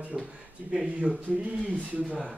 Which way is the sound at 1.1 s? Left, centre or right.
Right.